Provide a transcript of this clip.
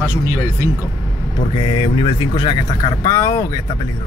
Un nivel 5. Porque un nivel 5 será que está escarpado o que está peligroso.